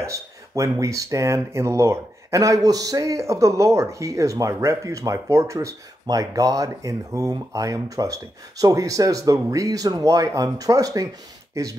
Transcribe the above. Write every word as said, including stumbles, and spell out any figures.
When we stand in the Lord. And I will say of the Lord, he is my refuge, my fortress, my God in whom I am trusting. So he says the reason why I'm trusting is